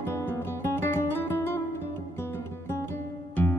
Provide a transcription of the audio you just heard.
(no speech)